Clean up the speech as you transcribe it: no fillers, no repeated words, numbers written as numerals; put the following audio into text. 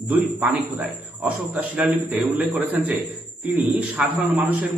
2. পানি খোদাই। অশোক তার শিলালিপিতে উল্লেখ করেছেন যে তিনি সাধারণ মানুষের